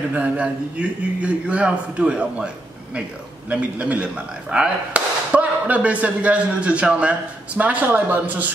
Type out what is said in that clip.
You have to do it. I'm like, nigga, let me live my life, all right? But with that being said, if you guys are new to the channel, man, smash that like button, subscribe.